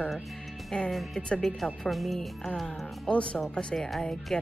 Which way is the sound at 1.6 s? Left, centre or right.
Centre.